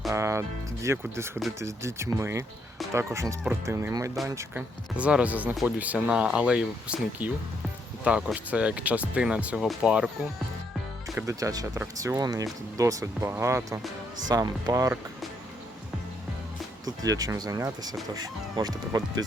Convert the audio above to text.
Є куди сходити з дітьми, також он спортивні майданчики. Зараз я знаходжуся на алеї випускників. Також це як частина цього парку. Дитячі атракціони, їх тут досить багато. Сам парк. Тут є чим зайнятися, тож можете приходити.